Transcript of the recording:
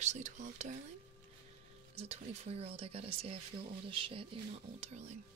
Actually 12, darling. As a 24-year-old, I gotta say I feel old as shit. You're not old, darling.